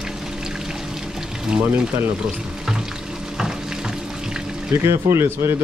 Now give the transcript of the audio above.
Моментально просто. Be careful, it's very.